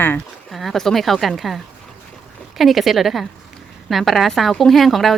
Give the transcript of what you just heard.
ผสมให้เข้ากันค่ะ แค่นี้ก็เสร็จแล้วเด้อค่ะ น้ำปลาร้าซาวกุ้งแห้งของเรา